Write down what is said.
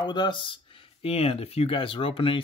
With us. And if you guys are open